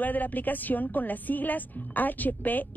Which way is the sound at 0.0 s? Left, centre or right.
Left.